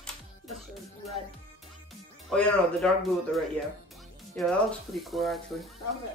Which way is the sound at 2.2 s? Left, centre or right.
Centre.